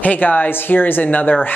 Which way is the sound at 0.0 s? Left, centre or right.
Left.